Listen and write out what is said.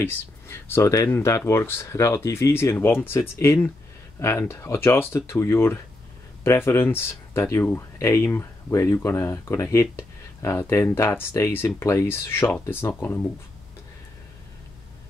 So then that works relatively easy, and once it's in and adjusted to your preference that you aim where you're gonna hit, then that stays in place shut. It's not gonna move.